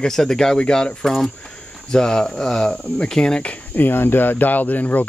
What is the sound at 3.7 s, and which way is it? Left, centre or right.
Speech, left.